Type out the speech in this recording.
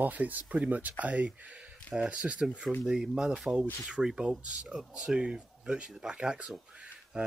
Off. It's pretty much a system from the manifold, which is 3 bolts, up to virtually the back axle.